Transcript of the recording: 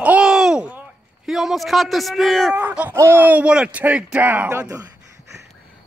Oh! He almost caught the spear. Oh, what a takedown.